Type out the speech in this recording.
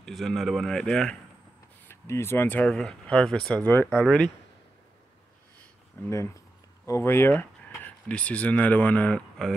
Is another one right there. These ones are harvested already. And then over here, this is another one.